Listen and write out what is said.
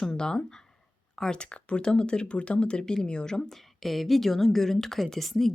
Şundan artık burada mıdır, burada mıdır bilmiyorum. Videonun görüntü kalitesini.